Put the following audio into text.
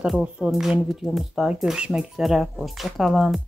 Olsun. Yeni videomuzda görüşmek üzere. Hoşça kalın.